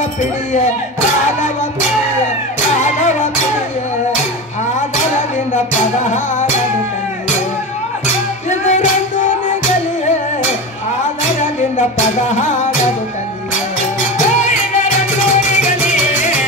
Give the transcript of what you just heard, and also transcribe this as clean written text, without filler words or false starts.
ಪಿಡಿಯೆ, ಪಾದವ ಪಿಡಿಯೆ, ಪಾದವ ಪಿಡಿಯೆ, ಆದರದಿಂದ ಪದ ಹಾಡಲು ಕಲಿಯೆ. ಇದರಂದು ನಿಗಲಿಯೇ, ಆದರದಿಂದ ಪದ ಹಾಡಲು ಕಲಿಯೆ.